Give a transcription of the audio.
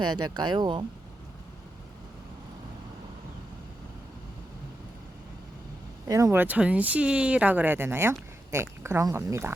해야 될까요? 이런 뭐라 전시라 그래야 되나요? 네, 그런 겁니다.